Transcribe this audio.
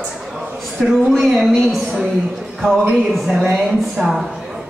Struje misli kao vir zelenca.